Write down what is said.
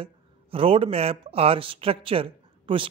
Roadmap or structure to